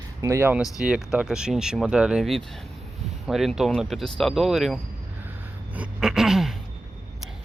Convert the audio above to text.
В наявності є також інші моделі від орієнтовно 500 доларів.